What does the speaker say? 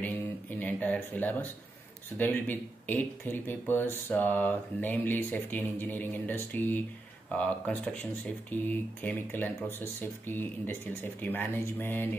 In entire syllabus. So there will be 8 theory papers, namely safety in engineering industry, construction safety, chemical and process safety, industrial safety management,